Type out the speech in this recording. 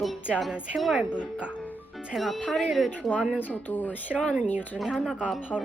높지 않은 생활 물가. 제가 파리를 좋아하면서도 싫어하는 이유 중에 하나가 바로